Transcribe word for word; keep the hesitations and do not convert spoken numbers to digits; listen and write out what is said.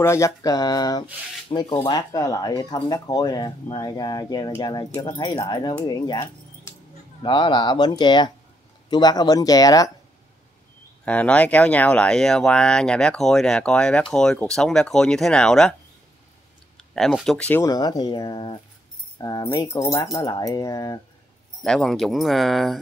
Đó dắt uh, mấy cô bác lại thăm bé Khôi nè, mà giờ này, giờ này chưa có thấy lại nữa quý vị khán giả. Đó là ở Bến Tre, chú bác ở Bến Tre đó. À, nói kéo nhau lại qua nhà bé Khôi nè, coi bé Khôi, cuộc sống bé Khôi như thế nào đó. Để một chút xíu nữa thì à, à, mấy cô bác đó lại để Quang Dũng à,